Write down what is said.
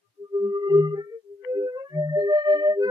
(no speech)